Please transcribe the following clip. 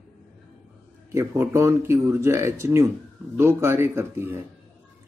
के फोटोन की ऊर्जा hν दो कार्य करती है।